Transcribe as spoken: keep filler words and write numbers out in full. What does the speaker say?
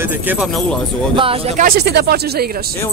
Kebab na ulazu ovdje. Važi, a kada ćeš ti da počneš da igraš? Evo.